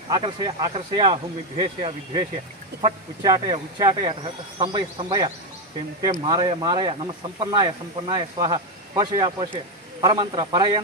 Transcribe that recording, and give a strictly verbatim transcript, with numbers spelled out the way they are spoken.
ఆకర్షయ ఆకర్షయ హుం విద్వేషయ విద్వేషయ ఫట్ ఉచ్చాటయ ఉచ్చాటయ స్తంభయ స్తంభయ తేం తేం మారయ మారయ నమ సంపన్నాయ సంపన్నాయ స్వాహ పోషయ పోషయ పరమంత్ర పరయన్.